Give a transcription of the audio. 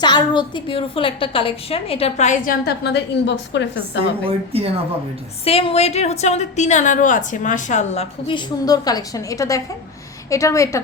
4 রতি বিউটিফুল একটা কালেকশন। এটার প্রাইস জানতে আপনাদের ইনবক্স করে ফেলতে হবে। ওয়েট 3 আনা পাবে এটা। সেম ওয়েটের হচ্ছে আমাদের 3 আনারও আছে, মাশাআল্লাহ, খুবই সুন্দর কালেকশন। এটা দেখেন, এটার ওয়েটটা।